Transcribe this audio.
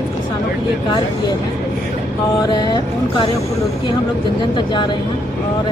किसानों के लिए कार्य किए हैं और उन कार्यों को लेकर हम लोग जन जन तक जा रहे हैं और।